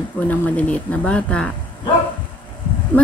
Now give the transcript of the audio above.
Po ng maliliit na bata.